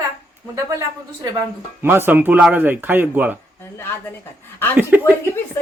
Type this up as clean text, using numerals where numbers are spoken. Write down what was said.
मग डबल आपण दुसरे बांधू. मग संपू लागा जाई, खाय एक गोळा. आता नाही खात. आमची पोरगी बी.